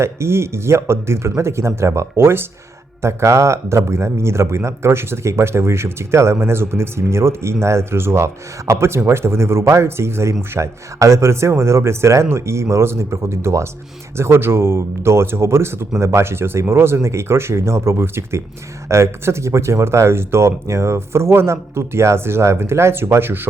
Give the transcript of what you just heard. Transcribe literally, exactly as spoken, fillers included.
І є один предмет, який нам треба. Ось така драбина, міні-драбина. Коротше, все-таки, як бачите, я вирішив втікти, але мене зупинив цей міні-рот і наелектризував. А потім, як бачите, вони вирубаються і взагалі мовчать. Але перед цим вони роблять сирену, і морозивник приходить до вас. Заходжу до цього Бориса, тут мене бачить оцей морозивник, і, коротше, від нього пробую втікти. Е, все-таки потім я вертаюсь до е, фургона. Тут я заїжджаю в вентиляцію, бачу, що